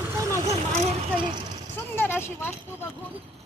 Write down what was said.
माझ्या माहेरचं हे सुंदर अशी वास्तू बघून.